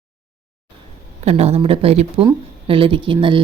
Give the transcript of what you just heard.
കണ്ടോ, നമ്മുടെ പരിപ്പും വെള്ളരിക്കയും നല്ല